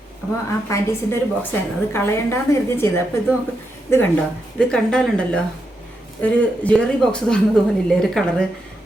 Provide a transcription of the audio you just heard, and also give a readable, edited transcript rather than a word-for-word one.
അപ്പോൾ ആ പാൻറ്റീസിന്റെ ഒരു ബോക്സായിരുന്നു, അത് കളയണ്ടെന്ന് കരുതി ചെയ്തത്. അപ്പോൾ ഇത് നോക്ക്, ഇത് കണ്ടോ, ഇത് കണ്ടാലുണ്ടല്ലോ ഒരു ജ്വല്ലറി ബോക്സ് തുറന്നതുപോലെ ഇല്ലേ ഒരു കളറ്.